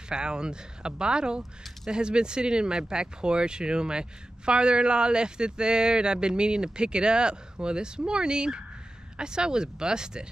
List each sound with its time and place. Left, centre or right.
0.1 s speech: right